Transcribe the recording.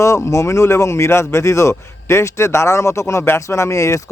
মমিনুল এবং মিরাজ ব্যতীত টেস্টে দাঁড়ার মতো কোনো ব্যাটসম্যান আমি এই।